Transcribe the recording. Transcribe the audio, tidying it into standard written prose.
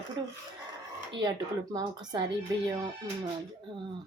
ఇప్పుడు ఈ అటుకులు ఉప్మా ఒకసారి బియ్యం.